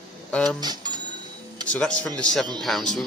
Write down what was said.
So that's from the £7. So we